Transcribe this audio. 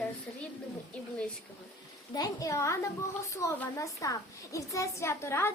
З рідними і близькими. День Іоанна Богослова настав, і в це свято.